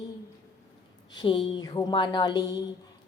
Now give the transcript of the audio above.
সেই হোমানলে।